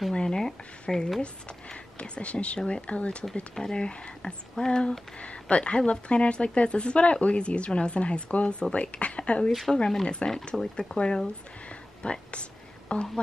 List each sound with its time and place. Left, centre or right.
0.1 s a sound: left
1.2 s speech: left
5.2 s speech: left
10.5 s speech: centre
11.7 s whispering: left